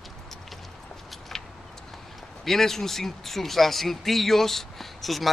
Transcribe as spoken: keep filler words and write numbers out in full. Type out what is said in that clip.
Vienen sus, sus uh, cintillos, sus